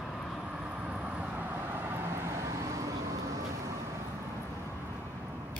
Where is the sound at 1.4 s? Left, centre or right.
Right.